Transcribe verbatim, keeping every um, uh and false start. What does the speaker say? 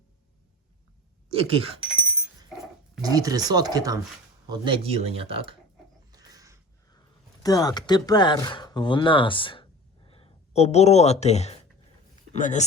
Яких дві-три сотки там, одне ділення, так? Так, тепер в нас обороти. У мене.